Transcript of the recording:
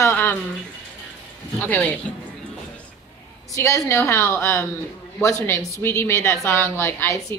Okay, wait. So you guys know how, what's her name? Saweetie made that song, like, Icy.